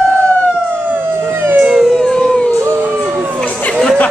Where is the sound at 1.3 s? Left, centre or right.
Right.